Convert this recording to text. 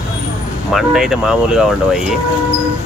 మంట అయితే మామూలుగా ఉండవు అవి.